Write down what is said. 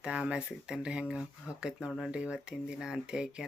ಆಮ್ಯಾಗ ಸಿಗ್ತೇನೆ ರೀ. ಹೆಂಗೆ ಹೊಕ್ಕೈತೆ ನೋಡೋಣ ಇವತ್ತಿನ ದಿನ ಅಂತ ಹೇಳಿ.